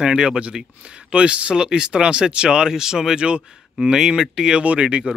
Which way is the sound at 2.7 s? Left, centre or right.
Centre.